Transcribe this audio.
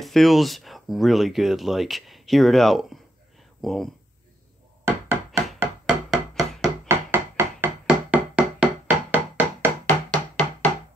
It feels really good, like, hear it out. Well.